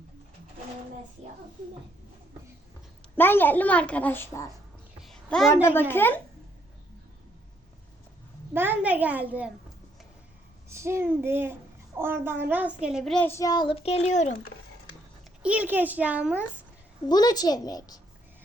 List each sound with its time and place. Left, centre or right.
3.2 s a woman's voice: centre
5.0 s a sound: centre
5.9 s a woman's voice: centre
8.5 s a child's voice: centre
10.7 s a child's voice: centre; by 14.3 s left
15.4 s a child's voice: centre
17.1 s a woman's voice: centre